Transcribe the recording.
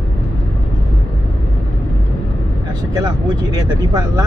Acho que aquela rua direta ali vai lá.